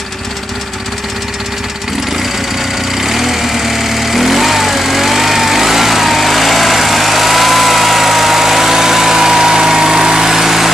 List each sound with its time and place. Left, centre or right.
3.0 s lawn mower: centre